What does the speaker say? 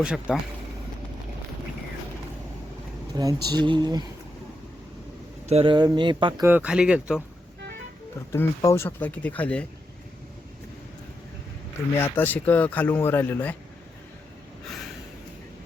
पाहू शकता. तर यांची, तर मी पाक खाली गेलतो, तर तुम्ही पाहू शकता किती खाली आहे. तर मी आता शिक खालून वर आलेलो आहे.